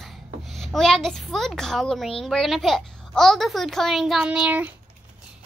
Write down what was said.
And we have this food coloring. We're gonna put all the food colorings on there.